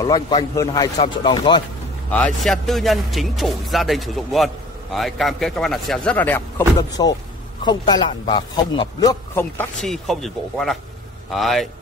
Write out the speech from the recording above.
Loanh quanh hơn 200 triệu đồng thôi. Đấy, xe tư nhân chính chủ gia đình sử dụng luôn. Đấy, cam kết các bạn là xe rất là đẹp, không đâm xô, không tai nạn và không ngập nước, không taxi, không dịch vụ các bạn ạ. Đấy.